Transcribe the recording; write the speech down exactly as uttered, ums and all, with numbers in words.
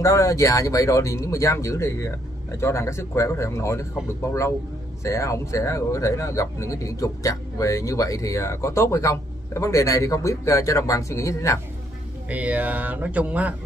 Đó già như vậy rồi thì nếu mà giam giữ thì cho rằng cái sức khỏe có thể ông nội nó không được bao lâu, sẽ ông sẽ có thể nó gặp những cái chuyện trục trặc về như vậy thì có tốt hay không? Cái vấn đề này thì không biết cho đồng bằng suy nghĩ như thế nào. Thì nói chung á.